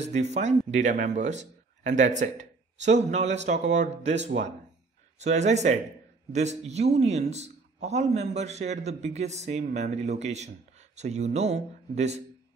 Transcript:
Define data members, and that's it. So now let's talk about this one. So as I said, this unions all members share the biggest same memory location. So you know this.